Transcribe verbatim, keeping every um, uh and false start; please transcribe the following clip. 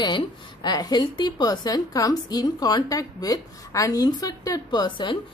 When a healthy person comes in contact with an infected person,